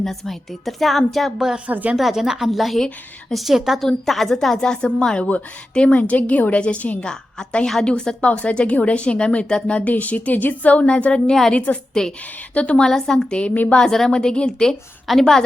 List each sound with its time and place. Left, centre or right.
0.0 s a woman's voice: centre
1.7 s a woman's voice: right
2.0 s a woman's voice: centre; by 10.9 s left
10.9 s a woman's voice: centre
11.5 s speech: left
12.8 s a woman's voice: centre
13.3 s speech: left
13.7 s a woman's voice: centre